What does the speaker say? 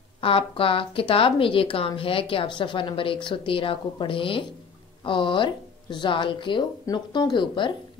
आपका किताब में ये काम है कि आप सफ़ा नंबर 113 को पढ़ें और ज़ाल के नुक्तों के ऊपर।